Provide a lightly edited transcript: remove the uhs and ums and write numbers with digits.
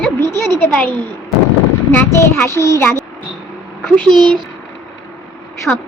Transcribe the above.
Video দিতে পারি। নাচের, হাসি, রাগে, খুশির সব।